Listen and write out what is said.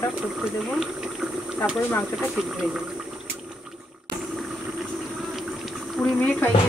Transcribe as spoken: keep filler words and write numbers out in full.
ফুটতে দেবো, তারপরে মাংসটা সিদ্ধ হয়ে যাবে। কুড়ি মিনিট হয়ে।